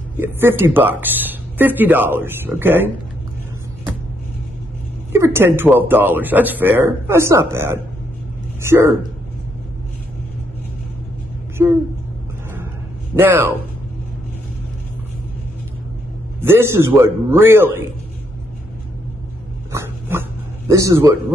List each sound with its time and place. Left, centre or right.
0.2 s speech: centre
5.1 s speech: centre
11.6 s speech: centre
13.2 s speech: centre
16.3 s speech: centre
19.7 s dog: centre